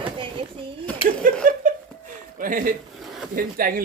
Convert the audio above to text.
แต่ FC เห็นใจเงิน